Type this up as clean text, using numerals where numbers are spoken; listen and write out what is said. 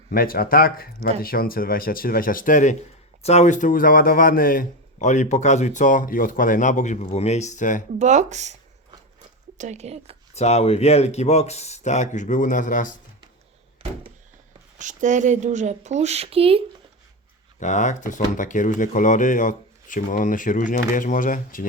Match Attax 2023-2024. Cały stół załadowany. Oli, pokazuj co i odkładaj na bok, żeby było miejsce. Box. Tak jak. Cały wielki box, tak, już był u nas raz. Cztery duże puszki. Tak, to są takie różne kolory. O czym one się różnią, wiesz może? Czy nie?